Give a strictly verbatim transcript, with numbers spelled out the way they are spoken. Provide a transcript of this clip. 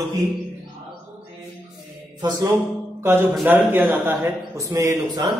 कि फसलों का जो भंडारण किया जाता है उसमें ये नुकसान।